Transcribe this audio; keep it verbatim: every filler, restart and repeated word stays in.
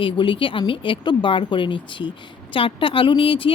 এগুলিকে আমি একটু বার করে নিচ্ছি। চারটা আলু নিয়েছি।